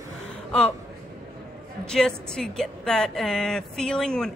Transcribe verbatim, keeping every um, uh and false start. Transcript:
Oh, just to get that uh, feeling when